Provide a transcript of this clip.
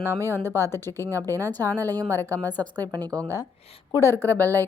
பண்ணாமே வந்து பார்த்துட்ருக்கீங்க அப்படின்னா சேனலையும் மறக்காமல் சப்ஸ்கிரைப் பண்ணிக்கோங்க. கூட இருக்கிற பெல்.